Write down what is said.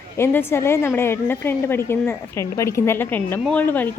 എന്താ വെച്ചാൽ നമ്മുടെ ഏട്ടന്റെ ഫ്രണ്ട് പഠിക്കുന്നതല്ല, ഫ്രണ്ടിന്റെ മോള് പഠിക്കുന്ന.